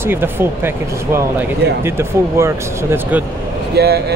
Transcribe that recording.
Received the full package as well, like it did the full works, so that's good. Yeah.